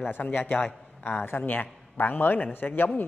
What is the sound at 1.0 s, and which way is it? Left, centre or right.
A man's voice, left.